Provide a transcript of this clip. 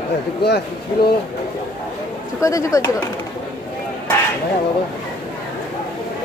Cukup lah, 10 lah. Cukup tu, cukup, cukup. Banyak berapa?